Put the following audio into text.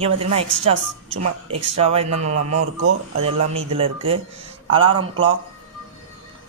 இங்கே பார்த்தீங்கன்னா எக்ஸ்ட்ராஸ், சும்மா எக்ஸ்ட்ராவாக என்னென்னலாமோ இருக்கோ அது எல்லாமே இதில் இருக்குது. Alarm clock.